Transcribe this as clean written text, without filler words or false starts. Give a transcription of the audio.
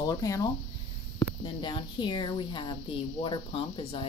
Solar panel. Then down here we have the water pump, as I